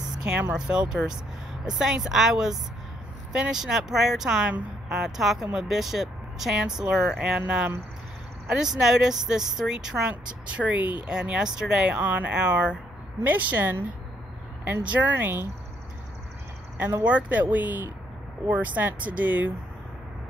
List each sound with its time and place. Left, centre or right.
0.2 s speech: right
10.5 s speech: centre
12.0 s speech: right
17.0 s speech: right